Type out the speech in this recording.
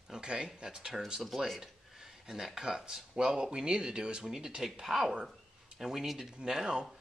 Okay, that turns the blade and that cuts. Well, what we need to do is we need to take power and we need to now